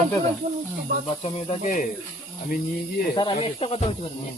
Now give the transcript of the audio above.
বাচ্চা মেয়েটাকে আমি নিয়ে গিয়ে স্যার, আমি একটা কথা বলতে পারি।